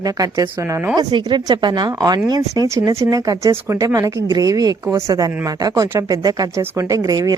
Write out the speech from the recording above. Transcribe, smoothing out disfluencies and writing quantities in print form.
Cut చేస్తున్నాను. Secret చెప్పనా, onions ని చిన్న చిన్న కట్ చేసుకుంటే మనకి గ్రేవీ ఎక్కువ వస్తుంది అనమాట. కొంచెం పెద్ద కట్ చేసుకుంటే గ్రేవీ.